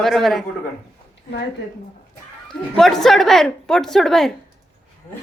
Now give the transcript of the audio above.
बरोबर आहे. फोटो काढ. माहित आहेत मला. पोट सोड बाहेर, पोट सोड बाहेर.